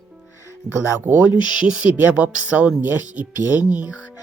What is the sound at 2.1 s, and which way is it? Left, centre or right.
Speech, centre.